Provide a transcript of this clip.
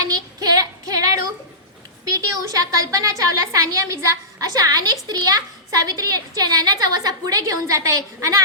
आणि खेळाडू PT Usha, Kalpana Chawla, Sania Mirza अशा अनेक स्त्रिया सावित्रीच्या ज्ञानाचा वसा पुढे घेऊन जात आहे. आणि.